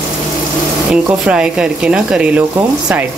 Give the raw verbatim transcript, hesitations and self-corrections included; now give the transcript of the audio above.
इनको फ्राई करके ना करेलों को साइड।